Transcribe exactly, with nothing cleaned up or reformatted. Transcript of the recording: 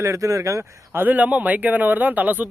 எடுத்துன்னு இருக்காங்க. அதுவும் இல்லாமல் மைக்கவனவர் தான் தலை சுத்த.